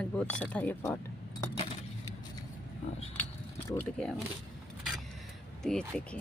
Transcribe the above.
मजबूत सा था ये पॉट और टूट गया वो। तो ये देखिए।